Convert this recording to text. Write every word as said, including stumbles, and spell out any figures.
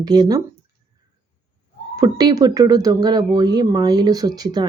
సంకీర్ణం. పుట్టి పుట్టుడు దొంగల బోయి మాయిలు సొచ్చిత.